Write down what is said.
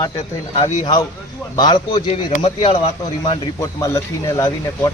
માટે થઈને આવી હાવ બાળકો જેવી રમતિયાળ વાતો રિમાન્ડ રિપોર્ટમાં લખીને લાવીને કોર્ટ.